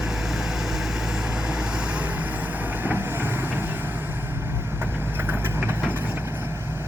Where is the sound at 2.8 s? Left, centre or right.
Right.